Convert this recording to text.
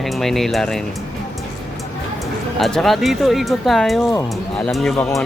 Maynila rin. At saka dito ikot tayo. Alam nyo ba kung